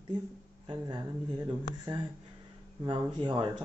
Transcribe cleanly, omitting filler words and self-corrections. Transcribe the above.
Tiếp căn giá là như thế là đúng hay sai, mà ông chỉ hỏi.